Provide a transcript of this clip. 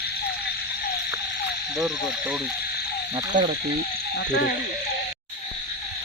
இதோ இருக்கும் தோடு. நத்த கிடக்கு.